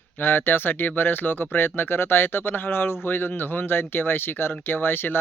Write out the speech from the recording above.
त्यासाठी बरेच लोक प्रयत्न करत आहेत, पण हळूहळू होऊन जाईल KYC, कारण KYCला.